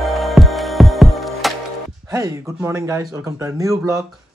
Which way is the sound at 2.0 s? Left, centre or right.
Centre.